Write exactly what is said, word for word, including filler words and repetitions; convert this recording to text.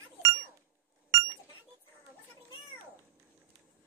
Happy as well. Bunch of bandits. Oh, what's happening now?